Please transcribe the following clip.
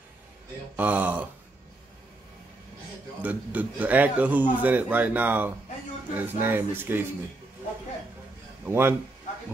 The actor who's in it right now, his name escapes me. The one.